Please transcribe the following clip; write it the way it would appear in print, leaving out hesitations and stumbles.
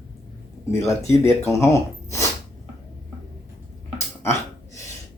นี่ละทีเด็ดของเฮา อ่ะ